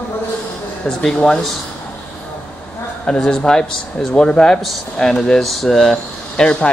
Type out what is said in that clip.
These big ones, and these pipes, these water pipes, and this air pipe.